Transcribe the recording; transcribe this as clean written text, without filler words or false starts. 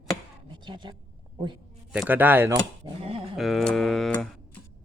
ไม่ใช่สักอุ้ย แต่ก็ได้เนาะ เออ